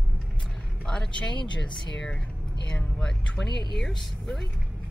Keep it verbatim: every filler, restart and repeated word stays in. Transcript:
A lot of changes here in, what, twenty-eight years, Louie?